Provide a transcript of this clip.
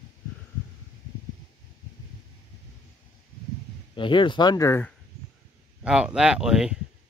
I hear thunder out that way.